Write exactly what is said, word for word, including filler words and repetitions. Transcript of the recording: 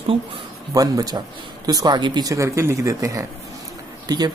To one बचा। तो इसको आगे पीछे करके लिख देते हैं, ठीक है।